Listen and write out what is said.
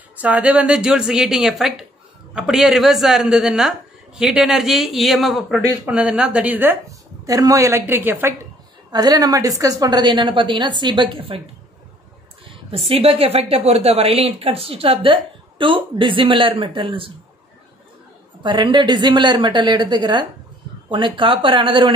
So அது வந்து joules heating effect. அப்படியே ரிவர்ஸாக இருந்ததுன்னா, heat energy EMF produce பண்ணதுன்னா, that is the thermo electric effect. அதில் நம்ம டிஸ்கஸ் பண்ணுறது என்னென்னு பார்த்தீங்கன்னா சீபெக் எஃபெக்ட். இப்போ சீபெக் எஃபெக்டை பொறுத்த வரையிலும் it consist of the two dissimilar மெட்டல்னு சொல்லுவோம். அப்போ ரெண்டு டிசிமிலர் மெட்டல் எடுத்துக்கிறேன். ஒன்று copper, another one.